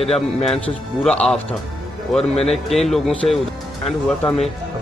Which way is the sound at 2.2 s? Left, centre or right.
Left.